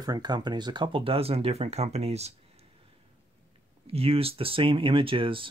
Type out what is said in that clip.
Different companies, a couple dozen different companies, used the same images.